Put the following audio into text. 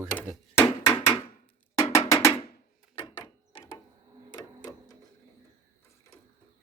Вигляді.